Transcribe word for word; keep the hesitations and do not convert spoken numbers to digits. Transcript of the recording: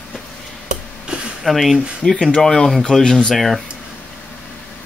I mean, you can draw your own conclusions there.